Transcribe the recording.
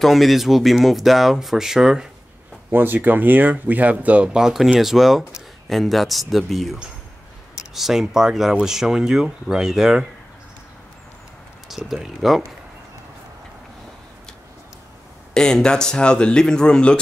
Told me this will be moved out for sure. Once you come here, we have the balcony as well, and that's the view. Same park that I was showing you right there. So there you go. And that's how the living room looks.